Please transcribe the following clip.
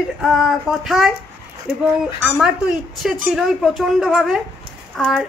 কথায়, এবং আমার তো ইচ্ছে ছিলই প্রচণ্ডভাবে। আর